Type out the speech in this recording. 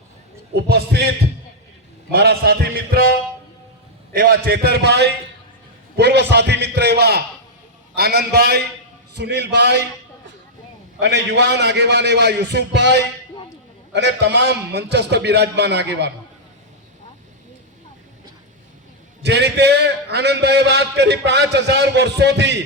ઉપસ્થિત મારા સાથી મિત્ર એવા ચૈતરભાઈ, પૂર્વ સાથી મિત્ર એવા આનંદભાઈ, સુનિલભાઈ અને યુવાન આગેવાન એવા યુસુફભાઈ અને તમામ મંચસ્થ બિરાજમાન આગેવાનો. જે રીતે આનંદભાઈએ વાત કરી, 5000 વર્ષોથી.